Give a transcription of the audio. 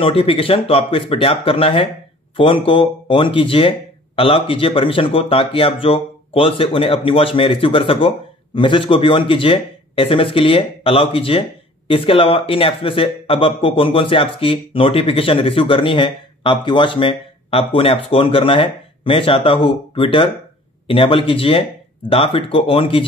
Notification, तो आपको इस पर टैप करना है, फोन को ऑन कीजिए, अलाउ कीजिए परमिशन को, ताकि आप जो कॉल से उन्हें अपनी वॉच में रिसीव कर सको। मैसेज को भी ऑन कीजिए, SMS के लिए अलाउ कीजिए। इसके अलावा इन ऐप्स में से अब आपको कौन कौन से ऐप्स की नोटिफिकेशन रिसीव करनी है आपकी वॉच में, आपको उन ऐप्स को ऑन करना है। मैं चाहता हूँ ट्विटर, इनेबल कीजिए, दा फिट को ऑन कीजिए।